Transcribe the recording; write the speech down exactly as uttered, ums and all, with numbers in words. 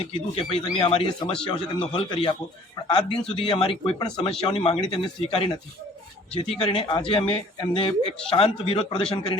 કીધું કે ભાઈ, તમે અમારી જે સમસ્યાઓ છે તેમનો હલ કરી આપો, પણ આજ દિન સુધી અમારી કોઈ પણ સમસ્યાઓની માંગણી તેમને સ્વીકારી નથી. જેથી કરીને આજે અમે એમને એક શાંત વિરોધ પ્રદર્શન કરીને.